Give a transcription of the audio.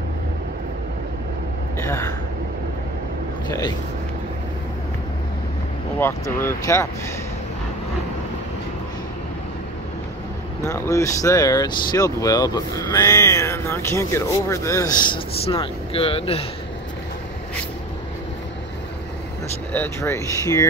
Yeah. Okay. We'll walk the rear cap. Not loose there, it's sealed well, but man, I can't get over this. It's not good. There's an edge right here.